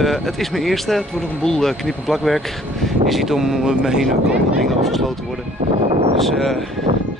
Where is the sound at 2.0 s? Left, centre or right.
Centre.